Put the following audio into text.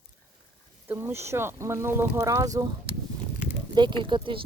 Тому що минулого разу декілька тижнів.